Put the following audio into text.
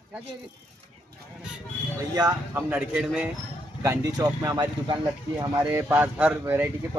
भैया, हम नरखेड़ में गांधी चौक में हमारी दुकान लगती है। हमारे पास हर वैरायटी के।